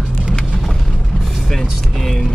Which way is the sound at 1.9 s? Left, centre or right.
Centre.